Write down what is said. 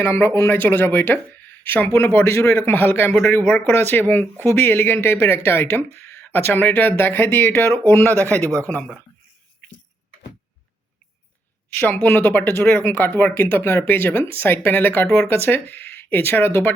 আমরা অন্যায় চলে যাবো। এটা সম্পূর্ণ বডি জুড়ে এরকম হালকা এমব্রয়ডারি ওয়ার্ক করা আছে এবং খুবই এলিগেন্ট টাইপের একটা আইটেম। আচ্ছা, আমরা এটা দেখাই দিয়ে এটার ওড়না দেখাই দিব এখন আমরা। সম্পূর্ণ দোপাট্টা জুড়ে এরকম কাটওয়ার্ক কিন্তু আপনারা পেয়ে যাবেন। সাইড প্যানেলে কাটওয়ার্ক আছে। এছাড়া দোপাট্টা।